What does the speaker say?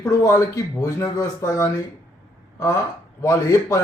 ఇప్పుడు వాళ్ళకి భోజన వ్యవస్థ కానీ, వాళ్ళు ఏ